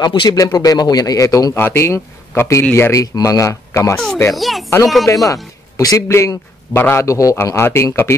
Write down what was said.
Ang posibleng problema ho yan ay itong ating capillary, mga kamaster. Yes, Anong problema? Posibleng barado ho ang ating capillary.